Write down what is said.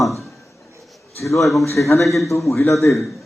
ছিল এবং সেখানে কিন্তু মহিলাদের।